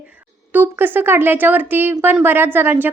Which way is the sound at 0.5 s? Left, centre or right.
Right.